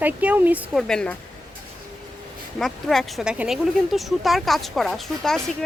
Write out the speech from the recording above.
তাই কেউ মিস করবেন না। মাত্র 100। দেখেন এগুলো কিন্তু সুতার কাজ করা, সুতা।